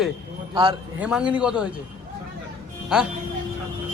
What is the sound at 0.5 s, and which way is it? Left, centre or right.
Speech, centre.